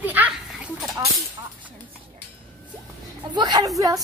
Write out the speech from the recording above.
I can put all the options here. And what kind of real